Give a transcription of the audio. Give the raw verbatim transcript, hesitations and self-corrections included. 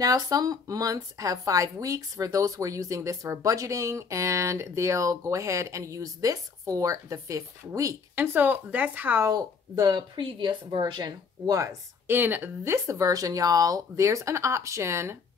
Now, some months have five weeks for those who are using this for budgeting, and they'll go ahead and use this for the fifth week. And so that's how the previous version was. In this version, y'all, there's an option.